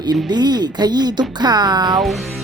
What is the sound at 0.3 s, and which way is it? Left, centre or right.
Speech, right.